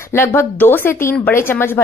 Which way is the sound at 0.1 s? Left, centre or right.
Left.